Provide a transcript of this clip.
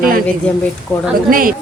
నైవేద్యం పెట్టుకోవడం.